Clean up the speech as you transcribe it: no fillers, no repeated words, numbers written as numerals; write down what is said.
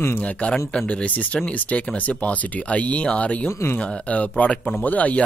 Current and resistance is taken as a positive. ஐயும் ஆரையும் product பண்ணும்போது ஐ.